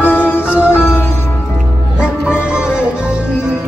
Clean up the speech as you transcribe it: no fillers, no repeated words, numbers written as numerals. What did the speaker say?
Η ζωή δεν έχει.